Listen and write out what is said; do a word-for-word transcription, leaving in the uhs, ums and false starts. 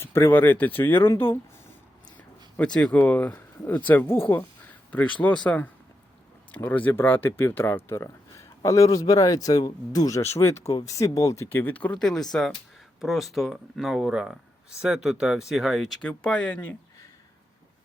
Приварити цю ерунду, оці, це вухо прийшлося розібрати пів трактора. Але розбирається дуже швидко, всі болтики відкрутилися просто на ура. Все тут, всі гаєчки впаяні.